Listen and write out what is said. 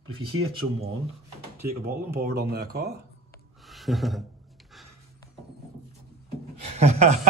But if you hate someone, take a bottle and pour it on their car.